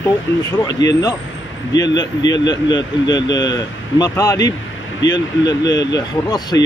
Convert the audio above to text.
المشروع ديالنا ديال المطالب ديال حراس.